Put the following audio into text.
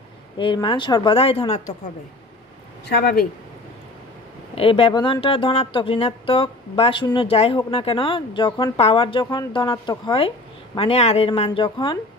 এর মান সর্বদাই ধনাত্মক হবে, স্বাভাবিক। এই ব্যবধানটা ধনাত্মক, ঋণাত্মক বা শূন্য যাই হোক না কেন, যখন পাওয়ার যখন ধনাত্মক হয়, মানে আর এর মান যখন